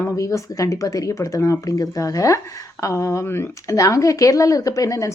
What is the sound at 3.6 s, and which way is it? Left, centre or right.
Speech, left.